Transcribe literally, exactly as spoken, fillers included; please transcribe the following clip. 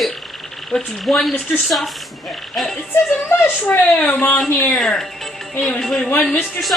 What you want, Mister Suff? Uh, it says a mushroom on here. Anyways, what you want, Mister Suff?